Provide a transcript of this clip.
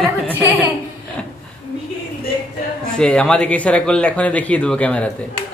সে আমাদেরকে ইশারা করলে এখনই দেখিয়ে দেবো ক্যামেরাতে।